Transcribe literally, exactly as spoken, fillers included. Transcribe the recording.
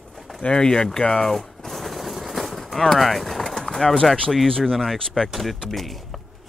There you go. All right, that was actually easier than I expected it to be.